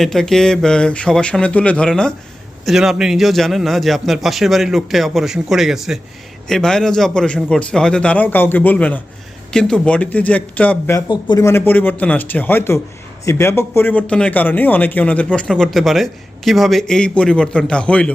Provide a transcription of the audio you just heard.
এটাকে সবার সামনে তুলে ধরে না, এজন্য আপনি নিজেও জানেন না যে আপনার পাশের বাড়ির লোকটাই অপারেশন করে গেছে। এই ভাইরা যে অপারেশন করছে হয়তো তারাও কাউকে বলবে না, কিন্তু বডিতে যে একটা ব্যাপক পরিমাণে পরিবর্তন আসছে, হয়তো এই ব্যাপক পরিবর্তনের কারণেই অনেকে ওনাদের প্রশ্ন করতে পারে কিভাবে এই পরিবর্তনটা হইল।